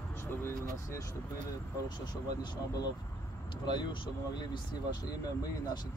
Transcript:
Что вы у нас есть, что были, Барух Шем, чтобы нишма была в раю, чтобы мы могли вести ваше имя, мы и наши.